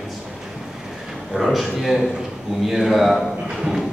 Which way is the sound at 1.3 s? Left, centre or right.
Centre.